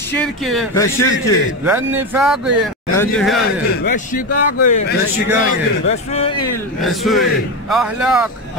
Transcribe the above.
Şirki. Ve şirki. Ve nifakı. Ve nifakı. Ve şikakı. Ve şikakı. Ve su'il. Ve su'il. Ahlak.